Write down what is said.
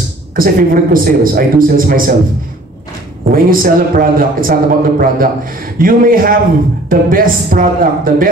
Kasi favorite ko sales. I do sales myself. When you sell a product, it's not about the product. You may have the best product, the best